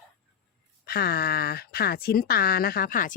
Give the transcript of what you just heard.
ผ่าชิ้นตานะคะ ผ่า